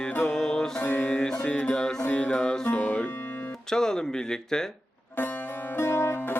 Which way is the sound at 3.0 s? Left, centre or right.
Left.